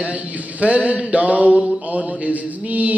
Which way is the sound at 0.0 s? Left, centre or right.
Right.